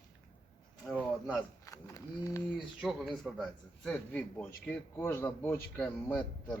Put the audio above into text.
Одна. І з чого він складається? Це дві бочки, кожна бочка метр.